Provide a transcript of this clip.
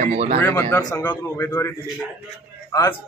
धुळे मतदारसंघातून उमेदवारी दिलेली आहे. आज.